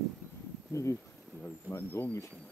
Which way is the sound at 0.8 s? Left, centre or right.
Left.